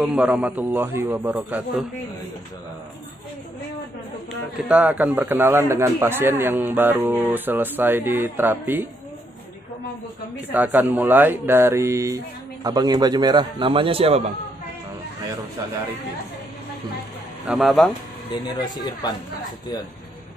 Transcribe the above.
Warahmatullahi wabarakatuh. Kita akan berkenalan dengan pasien yang baru selesai di terapi. Kita akan mulai dari abang yang baju merah. Namanya siapa, Bang? Hairul Saleh Arifin. Nama abang? Denny Rosi Irfan Nasution.